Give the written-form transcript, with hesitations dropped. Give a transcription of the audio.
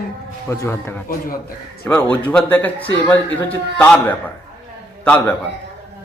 অজুহাত দেখা। অজুহাত দেখাচ্ছে। এবার অজুহাত দেখাচ্ছে, এবার এটা হচ্ছে তার ব্যাপার, তার ব্যাপার।